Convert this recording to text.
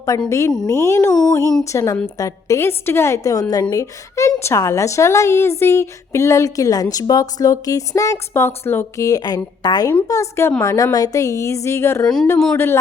అండి, నేను ఊహించనంత టేస్ట్గా అయితే ఉందండి. అండ్ చాలా చాలా ఈజీ, పిల్లలకి లంచ్ బాక్స్లోకి, స్నాక్స్ బాక్స్లోకి అండ్ టైం పాస్గా మనమైతే ఈజీగా 2-3.